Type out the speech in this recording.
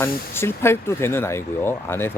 한 7, 8두 되는 아이고요. 안에서.